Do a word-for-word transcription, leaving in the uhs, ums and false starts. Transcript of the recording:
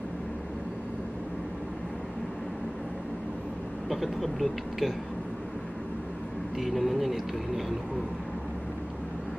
Bakit naka-Bluetooth ka? Di naman yan. Ito inaano ko.